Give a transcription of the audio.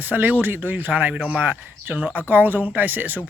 14ဂိုးထိသွင်းယူထားနိုင်ပြီးတော့မှကျွန်တော်တို့အကောင်းဆုံးတိုက်စစ်အစု